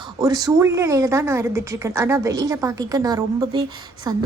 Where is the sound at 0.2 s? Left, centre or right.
Centre.